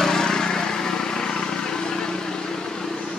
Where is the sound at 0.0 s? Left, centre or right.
Centre.